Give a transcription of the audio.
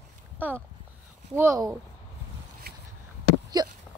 Oh. Whoa. Yeah.